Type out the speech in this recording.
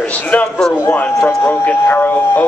Number 1 from Broken Arrow,